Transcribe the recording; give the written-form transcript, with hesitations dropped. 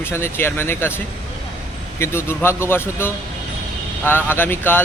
কমিশনের চেয়ারম্যানের কাছে, কিন্তু দুর্ভাগ্যবশত আগামীকাল।